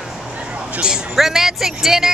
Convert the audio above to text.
Romantic dinner.